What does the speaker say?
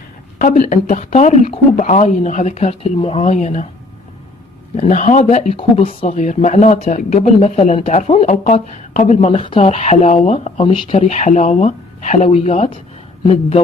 قبل أن تختار الكوب عاينة، هذا كارت المعاينة، لأن هذا الكوب الصغير معناته قبل مثلا، تعرفون أوقات قبل ما نختار حلاوة أو نشتري حلاوة حلويات. نتذوق.